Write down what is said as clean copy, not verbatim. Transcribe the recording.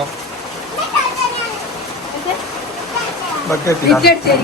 Bucket.